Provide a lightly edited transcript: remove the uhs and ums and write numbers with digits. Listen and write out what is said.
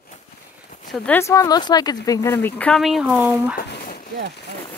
So this one looks like it's been gonna be coming home. Yeah.